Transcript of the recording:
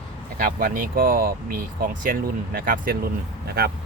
นะครับวันนี้ก็มีของเซียนรุ่นนะครับเซียนรุ่นนะครับ